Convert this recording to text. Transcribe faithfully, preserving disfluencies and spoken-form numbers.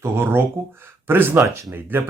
року, призначений для